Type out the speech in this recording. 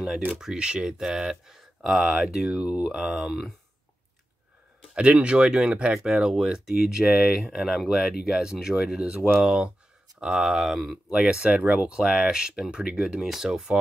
I do appreciate that. I did enjoy doing the pack battle with DJ, and I'm glad you guys enjoyed it as well. Like I said, Rebel Clash been pretty good to me so far.